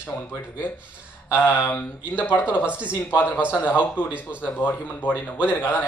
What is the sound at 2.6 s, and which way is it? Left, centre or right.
Speech, centre.